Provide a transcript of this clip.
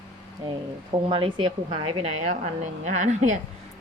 ธงมาเลเซียครูหายไปไหนแล้วอันหนึ่งนะคะนักเรียน